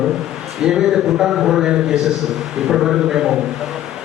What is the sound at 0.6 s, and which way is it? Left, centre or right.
A man's voice, centre.